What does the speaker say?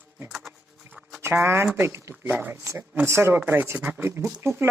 छानपैकी तूप लावायचं आणि सर्व करायची भाकरी. तूप.